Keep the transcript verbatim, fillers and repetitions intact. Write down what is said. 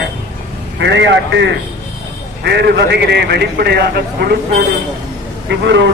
விளையாட்டு வேறு வகையிலே வெளிப்படையாக கொழுப்போடும் திமிரோடும்.